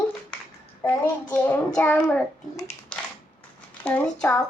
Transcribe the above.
இது வந்து ஜேம் ஜாம் ரொட்டி, இது வந்து.